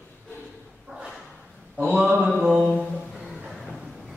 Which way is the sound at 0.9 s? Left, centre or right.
Centre.